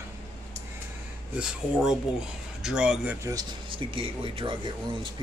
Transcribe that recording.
This horrible drug that just, it's the gateway drug that ruins people.